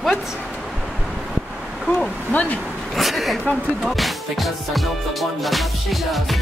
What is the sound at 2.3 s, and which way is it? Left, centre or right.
Speech, left.